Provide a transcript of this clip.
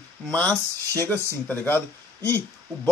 Mas chega sim, tá ligado? E o